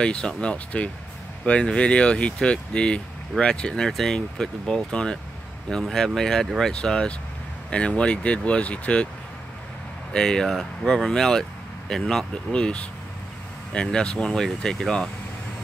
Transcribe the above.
You something else too. But in the video, he took the ratchet and everything, put the bolt on it, you know, had the right size, and then what he did was he took a rubber mallet and knocked it loose, and that's one way to take it off.